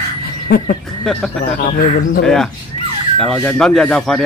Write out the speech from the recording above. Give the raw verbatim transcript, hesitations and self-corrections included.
Rame bener. Ya. Kalau jantan dia ada variasi.